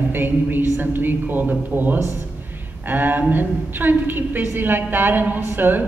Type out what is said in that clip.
Thing recently called The Pause, and trying to keep busy like that, and also